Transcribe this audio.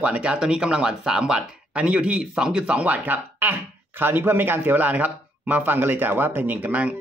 กว่านะจ๊ะตัวนี้กำลังวัตต์3วัตต์อันนี้อยู่ที่ 2.2 วัตต์ครับอ่ะคราวนี้เพื่อไม่การเสียเวลานะครับมาฟังกันเลยจ้ะว่าเป็นยังไงกันบ้าง